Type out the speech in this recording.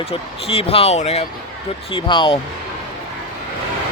ชุดขี้เผานะครับ ชุดขี้เผา